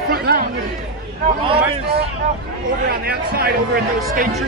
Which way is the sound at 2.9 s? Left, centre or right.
Right.